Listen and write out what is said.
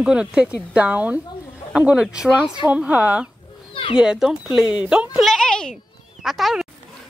I'm gonna take it down. I'm gonna transform her. Yeah, don't play. Don't play. I can't.